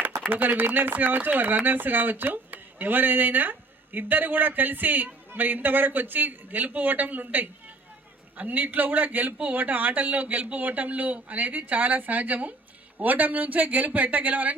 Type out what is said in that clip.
ఒకరు విన్నర్స్ కావచ్చు, ఒకరు రన్నర్స్ కావచ్చు, ఎవరేదైనా ఇద్దరు కూడా కలిసి మరి ఇంతవరకు వచ్చి గెలుపు ఓటములు ఉంటాయి. అన్నిట్లో కూడా గెలుపు ఓటం, ఆటల్లో గెలుపు ఓటములు అనేది చాలా సహజము. ఓటమి నుంచే గెలుపు ఎట్ట గెలవాలని.